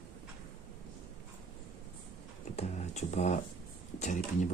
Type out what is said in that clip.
Kita coba cari penyebab.